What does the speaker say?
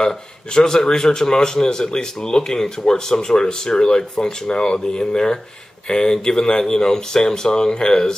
It shows that Research in Motion is at least looking towards some sort of Siri-like functionality in there. And given that, you know, Samsung has